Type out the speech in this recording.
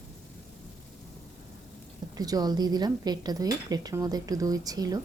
একটু জল দিয়ে দিলাম প্লেটটা ধুয়ে, প্লেটটার মধ্যে একটু দই ছিল।